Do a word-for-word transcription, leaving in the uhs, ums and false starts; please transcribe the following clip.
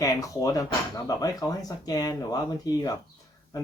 กนโค้ดต่างๆเนาะแบบว่าเขาให้สแกนหรือว่าบางทีแบบ